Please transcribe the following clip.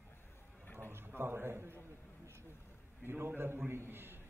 Quand je parlerai du nom de la police.